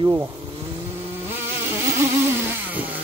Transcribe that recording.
Fuel.